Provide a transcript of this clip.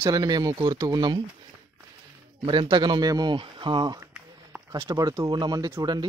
మేము కోరుతూ ఉన్నాము. మరి ఎంతగానో మేము కష్టపడుతూ ఉన్నామండి. చూడండి.